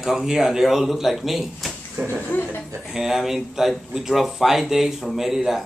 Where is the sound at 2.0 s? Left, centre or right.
Right.